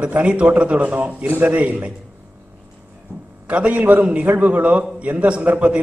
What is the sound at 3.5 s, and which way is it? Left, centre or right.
A man's voice, right.